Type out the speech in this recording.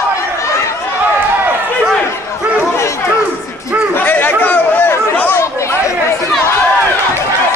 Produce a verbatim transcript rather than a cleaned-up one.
Hey, that guy over there is horrible, man.